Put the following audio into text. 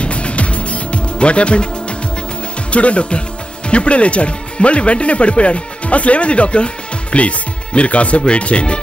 What happened? చూడండి doctor, ఇప్పుడే లేచాడు, మళ్ళీ వెంటనే పడిపోయాడు. అసలు ఏమైంది డాక్టర్? ప్లీజ్ మీరు కాసేపు వెయిట్ చేయండి.